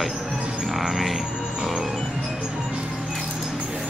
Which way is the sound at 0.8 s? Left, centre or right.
Centre.